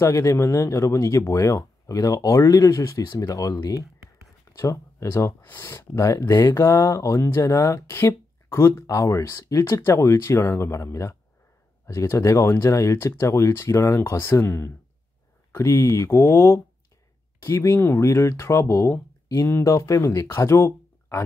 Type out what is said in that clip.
하게 되면은 여러분, 이게 뭐예요? 여기다가 early를 쓸 수도 있습니다. early. 그렇죠? 그래서 내가 언제나 keep good hours. 일찍 자고 일찍 일어나는 걸 말합니다. 아시겠죠? 내가 언제나 일찍 자고 일찍 일어나는 것은 그리고 giving little trouble in the family. 가족.